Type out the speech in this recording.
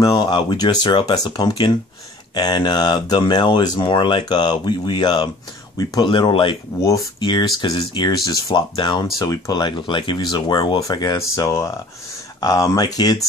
We dress her up as a pumpkin, and the male is more like we put little like wolf ears because his ears just flop down. So we put like if he's a werewolf, I guess. So my kids.